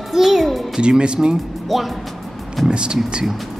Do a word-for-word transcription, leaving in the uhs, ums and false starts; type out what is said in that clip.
You. Did you miss me? Yeah. I missed you too.